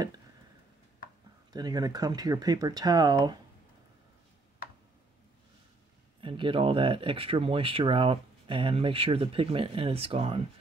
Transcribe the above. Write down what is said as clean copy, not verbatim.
Then you're going to come to your paper towel and get all that extra moisture out and make sure the pigment is gone.